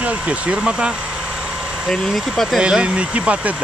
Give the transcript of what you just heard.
Και σύρματα. Ελληνική πατέντα. Ελληνική πατέντα.